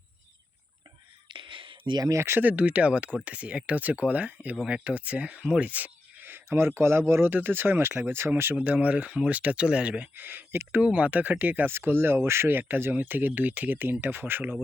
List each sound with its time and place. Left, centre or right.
2.0 s speech: right
2.4 s speech: right
7.3 s speech: right
8.5 s speech: right
10.2 s speech: right
10.7 s speech: right
11.7 s speech: right